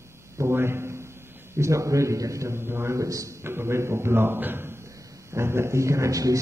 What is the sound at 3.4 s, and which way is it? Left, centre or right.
A man's voice, right.